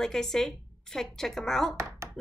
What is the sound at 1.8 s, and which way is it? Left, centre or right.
Speech, right.